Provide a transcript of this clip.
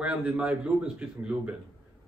When did myoglobin split from globin?